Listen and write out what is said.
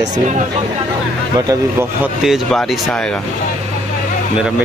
But अभी बहुत तेज बारिश आएगा। मेरा।